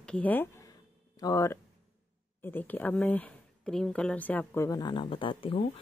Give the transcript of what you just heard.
रखी है। और ये देखिए, अब मैं क्रीम कलर से आपको ये बनाना बताती हूँ।